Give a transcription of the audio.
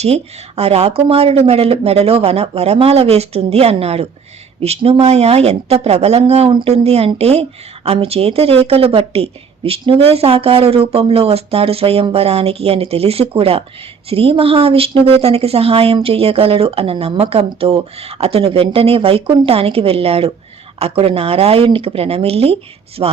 ఆ రాకుమారుడు మెడలో వరమాల వేస్తుంది అన్నాడు. విష్ణుమాయ ఎంత ప్రబలంగా ఉంటుంది అంటే ఆమె చేతి రేఖలు బట్టి విష్ణువే సాకార రూపంలో వస్తాడు స్వయంవరానికి అని తెలిసి కూడా శ్రీ మహావిష్ణువే తనకి సహాయం చెయ్యగలడు అన్న నమ్మకంతో అతను వెంటనే వైకుంఠానికి వెళ్ళాడు. అక్కడ నారాయణునికి ప్రణమిల్లి,